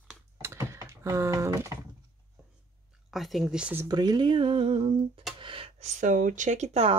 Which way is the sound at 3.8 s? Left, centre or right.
Right.